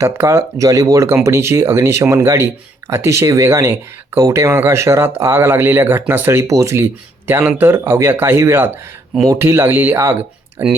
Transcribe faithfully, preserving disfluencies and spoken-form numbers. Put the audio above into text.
तत्काळ जॉलीबोर्ड कंपनीची अग्निशमन गाडी अतिशय वेगाने कवठेमहांकाळ शहरात आग लागलेल्या घटनास्थळी पोहोचली. त्यानंतर अवघ्या काही वेळात मोठी लागलेली आग.